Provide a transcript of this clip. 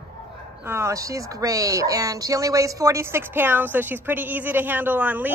Oh, she's great. And she only weighs 46 pounds, so she's pretty easy to handle on leash.